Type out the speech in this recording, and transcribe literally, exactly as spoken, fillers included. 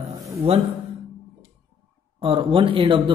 One or one end of the.